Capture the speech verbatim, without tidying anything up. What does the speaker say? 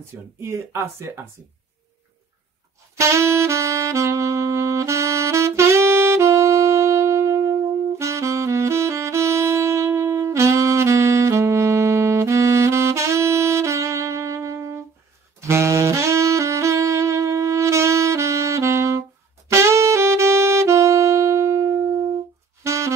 Y hace así.